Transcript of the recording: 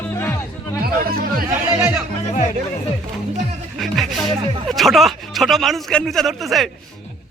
ছোট ছোট মানুষকে নিচে ধরতেছে।